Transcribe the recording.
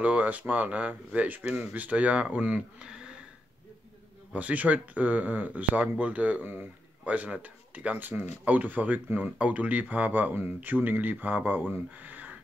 Hallo erstmal, ne? Wer ich bin, wisst ihr ja. Und was ich heute sagen wollte, und weiß ich nicht, die ganzen Autoverrückten und Autoliebhaber und Tuning-Liebhaber und